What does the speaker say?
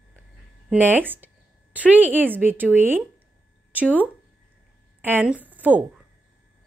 Next, 3 is between 2 and 4.